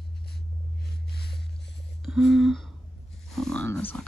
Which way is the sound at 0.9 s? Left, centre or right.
Left.